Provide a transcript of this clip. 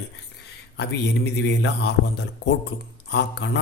అవి 8,600 కోట్లు. ఆ కణాలు.